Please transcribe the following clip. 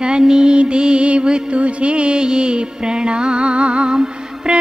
शनि देव तुझे ये प्रणाम।